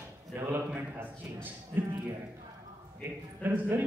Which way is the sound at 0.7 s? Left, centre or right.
Right.